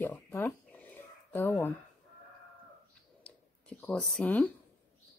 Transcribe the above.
Ó, tá? Então, ó, ficou assim.